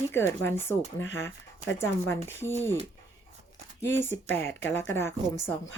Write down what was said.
ที่เกิดวันศุกร์นะคะ ประจำวันที่ 28 กรกฎาคม